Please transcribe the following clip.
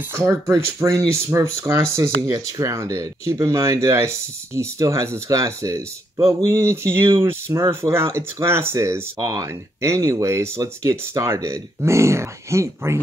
Clark breaks Brainy Smurf's glasses and gets grounded. Keep in mind that he still has his glasses. But we need to use Smurf without its glasses on. Anyways, let's get started. Man, I hate Brainy.